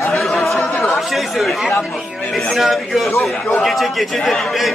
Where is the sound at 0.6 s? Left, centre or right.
Left.